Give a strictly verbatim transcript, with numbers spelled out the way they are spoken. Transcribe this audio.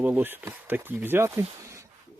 Довелося тут такі взяти.